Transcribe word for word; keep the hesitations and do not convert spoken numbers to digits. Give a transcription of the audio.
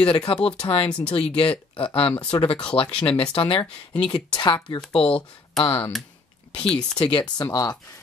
Do that a couple of times until you get uh, um, sort of a collection of mist on there, and you could tap your full um, piece to get some off.